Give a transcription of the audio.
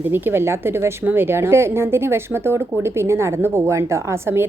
നന്ദിനിക്ക് വല്ലാത്തൊരു വിഷമം വരികയാണ്. നന്ദിനി വിഷമത്തോട് കൂടി പിന്നെ നടന്നു പോവാണ് കേട്ടോ. ആ സമയത്ത്.